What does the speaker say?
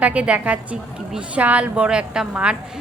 দেখাচ্ছি, বিশাল বড় একটা মাঠ।